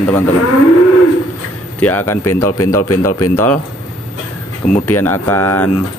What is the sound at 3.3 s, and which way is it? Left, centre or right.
Speech, centre.